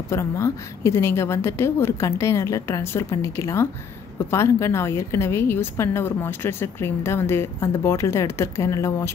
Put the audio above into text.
அப்புறமா இது நீங்கள் வந்துட்டு ஒரு கண்டெய்னரில் ட்ரான்ஸ்ஃபர் பண்ணிக்கலாம். இப்போ பாருங்கள், நான் ஏற்கனவே யூஸ் பண்ண ஒரு மாய்ஸ்சரைசர் க்ரீம் தான் வந்து அந்த பாட்டில் தான் எடுத்திருக்கேன். நல்லா வாஷ்.